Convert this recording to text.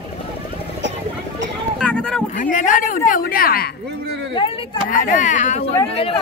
அங்கதானே விட்ட விட.